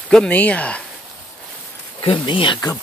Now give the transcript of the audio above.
Good Mia. Good Mia. Good.